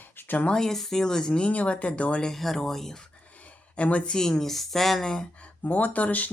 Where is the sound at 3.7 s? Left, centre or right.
Left.